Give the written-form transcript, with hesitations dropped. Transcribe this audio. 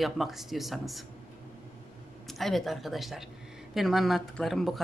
Yapmak istiyorsanız. Evet arkadaşlar, benim anlattıklarım bu kadar.